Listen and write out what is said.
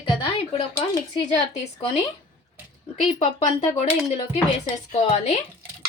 కదా. ఇప్పుడు ఒక మిక్సీ జార్ తీసుకొని ఇంకా ఈ పప్పు అంతా కూడా ఇందులోకి వేసేసుకోవాలి.